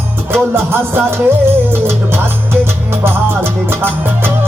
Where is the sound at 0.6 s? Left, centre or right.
Right.